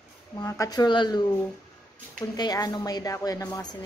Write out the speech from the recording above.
Mga katrulalo, kun kay ano may-ada ako yana mga